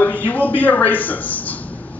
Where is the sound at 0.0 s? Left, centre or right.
Left.